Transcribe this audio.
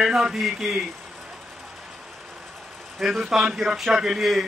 प्रेरणा दी कि हिंदुस्तान की रक्षा के लिए।